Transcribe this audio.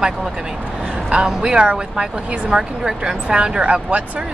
Michael, look at me. We are with Michael. He's the marketing director and founder of Whatser.